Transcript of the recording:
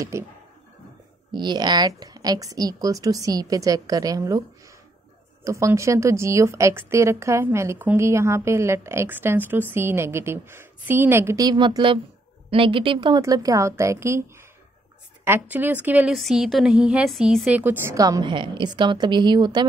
ये at x equals to c पे check कर रहे हैं हम लोग। तो फंक्शन तो जी ऑफ एक्स दे रखा है, मैं लिखूंगी यहाँ पे let x tends to c negative। C negative मतलब, नेगेटिव का मतलब क्या होता है कि एक्चुअली उसकी वैल्यू c तो नहीं है, c से कुछ कम है, इसका मतलब यही होता है।